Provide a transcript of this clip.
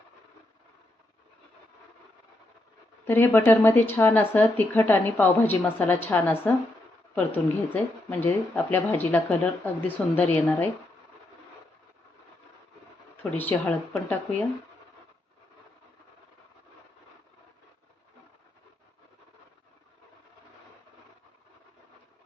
तर हे बटरमध्ये छान असं तिखट आणि पावभाजी मसाला छान असं परतून घ्यायचं आहे, म्हणजे आपल्या भाजीला कलर अगदी सुंदर येणार आहे. थोडीशी हळद पण टाकूया.